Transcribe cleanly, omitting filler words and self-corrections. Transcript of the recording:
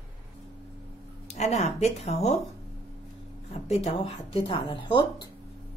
أنا عبيتها اهو، عبيتها اهو، حطيتها على الحوض.